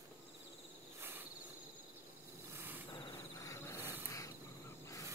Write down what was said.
(no speech)